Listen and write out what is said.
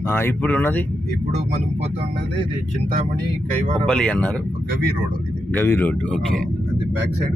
ఇప్పుడు ఉన్నది? ఇప్పుడు మనం పోతున్నది ఇది చింతామణి కైవార హుబ్బల్లి అన్నారు. గవి రోడ్ ఇది. గవి రోడ్, ఓకే. అది బ్యాక్ సైడ్.